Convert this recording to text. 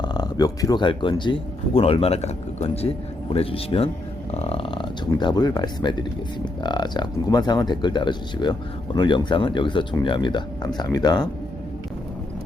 몇 킬로 갈 건지 혹은 얼마나 깎을 건지 보내주시면 정답을 말씀해 드리겠습니다. 자, 궁금한 사항은 댓글 달아주시고요. 오늘 영상은 여기서 종료합니다. 감사합니다.